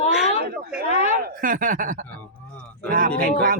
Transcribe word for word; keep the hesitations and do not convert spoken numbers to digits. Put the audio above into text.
ภาพแห่งความ